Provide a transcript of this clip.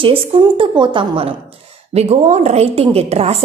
చేసుకుంటూ పోతాం మనం. We go on writing it. రాసే.